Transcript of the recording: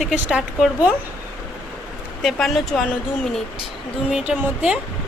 থেকে স্টার্ট করব। 53, 54, 2 মিনিট, 2 মিনিটের মধ্যে।